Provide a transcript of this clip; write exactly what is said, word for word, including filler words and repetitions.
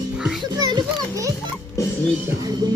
Що твоя улюблена пісня?